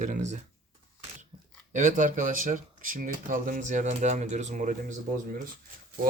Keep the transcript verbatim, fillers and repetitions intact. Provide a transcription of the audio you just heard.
Evet arkadaşlar, şimdi kaldığımız yerden devam ediyoruz. Moralimizi bozmuyoruz. Bu